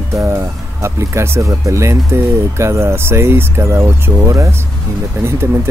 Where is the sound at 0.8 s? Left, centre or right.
Right.